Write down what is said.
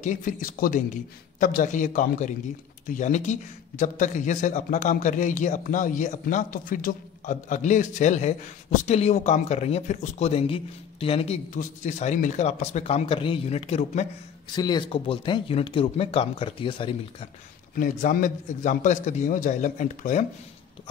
के फिर इसको देंगी, तब जाके ये काम करेंगी। तो यानी कि जब तक ये सेल अपना काम कर रही है, ये अपना, ये अपना, तो फिर जो अगले सेल है उसके लिए वो काम कर रही है, फिर उसको देंगी। तो यानी कि एक दूसरी सारी मिलकर आपस में काम कर रही है यूनिट के रूप में, इसीलिए इसको बोलते हैं यूनिट के रूप में काम करती है सारी मिलकर। अपने एग्जाम में एग्जाम्पल इसका दिए हुए xylem and phloem. तो।